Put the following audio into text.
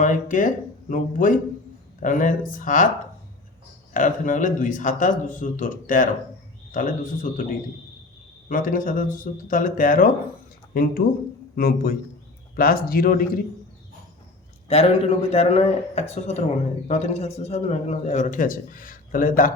9কে 90, তার মানে 7, 11 থেকে 9 গেলে 2, 27, 270, 13, তাহলে 270 ডিগ্রি। 9 3 27, 270, তাহলে 13 into 90 plus 0 degree. 13 into 90, 13 9 117 মনে হয়, 9 3 7 7, 9 9 11, ঠিক আছে। তাহলে দাগ।